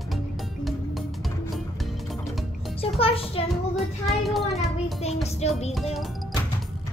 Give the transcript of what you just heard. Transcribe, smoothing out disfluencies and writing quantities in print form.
So question, will the title and everything still be there?